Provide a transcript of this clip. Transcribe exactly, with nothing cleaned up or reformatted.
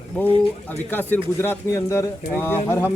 બહુ વિકાસશીલ ગુજરાતની અંદર અ, હર.